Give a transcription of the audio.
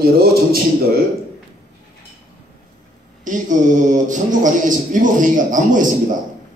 여러 정치인들 이 그 선거 과정에서 위법 행위가 난무했습니다.